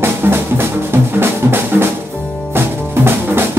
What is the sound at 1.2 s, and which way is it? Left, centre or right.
Music, right.